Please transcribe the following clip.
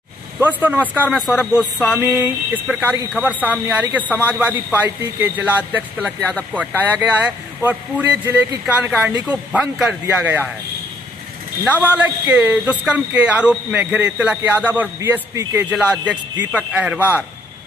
दोस्तों नमस्कार, मैं सौरभ गोस्वामी। इस प्रकार की खबर सामने आ रही कि समाजवादी पार्टी के जिला अध्यक्ष तिलक यादव को हटाया गया है और पूरे जिले की कार्यकारिणी को भंग कर दिया गया है। नाबालिग के दुष्कर्म के आरोप में घिरे तिलक यादव और बीएसपी के जिला अध्यक्ष दीपक अहिरवार।